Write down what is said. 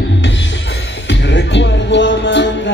Te recuerdo, Amanda.